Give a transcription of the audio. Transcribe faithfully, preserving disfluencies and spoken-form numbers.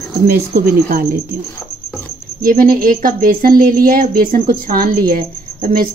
अब मैं इसको भी निकाल लेती हूँ। ये मैंने एक कप बेसन ले लिया है, बेसन को छान लिया है। अब मैं।